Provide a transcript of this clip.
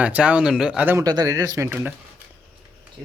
ಚಾ ಒಂದುಂಡು ಅದ ಮುಟ್ಟದ ಅಡ್ಜಸ್ಟ್ಮೆಂಟ್ ಉಂಡ.